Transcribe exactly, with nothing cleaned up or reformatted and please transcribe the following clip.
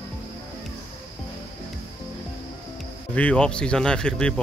अभी off season है फिर भी।